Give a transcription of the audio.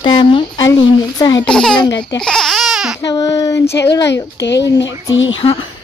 Ta mới ở liền những cho hai tuần lần cái tiền lâu sẽ ước là cái nè gì họ.